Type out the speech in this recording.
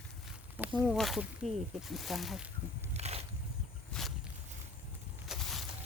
บ่ฮู้ว่าคุณพี่เฮ็ดอีสังให้กิน